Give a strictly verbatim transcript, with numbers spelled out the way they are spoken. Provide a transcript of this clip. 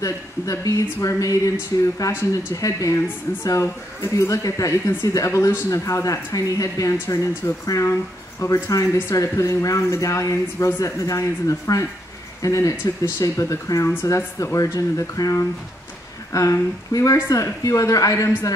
The, the beads were made into, fashioned into headbands. And so if you look at that, you can see the evolution of how that tiny headband turned into a crown. Over time, they started putting round medallions, rosette medallions in the front, and then it took the shape of the crown. So that's the origin of the crown. Um, we wear some, a few other items that